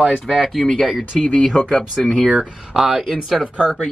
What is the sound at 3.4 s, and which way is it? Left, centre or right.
Speech, right.